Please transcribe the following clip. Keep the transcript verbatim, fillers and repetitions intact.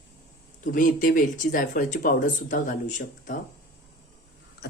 तुम्ही इथे वेलची जायफळाची पावडर सुद्धा घालू शकता.